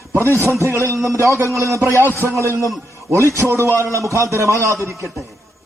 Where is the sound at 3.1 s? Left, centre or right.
Right.